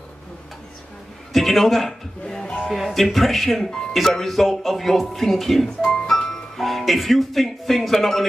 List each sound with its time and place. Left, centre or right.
1.3 s speech: centre
2.2 s music: centre
2.7 s speech: centre
5.9 s music: centre